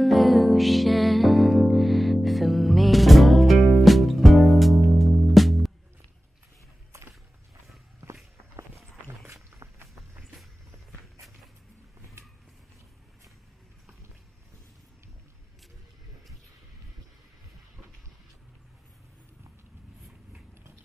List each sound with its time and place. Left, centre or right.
0.0 s music: centre
9.0 s walk: right
12.2 s vehicle: right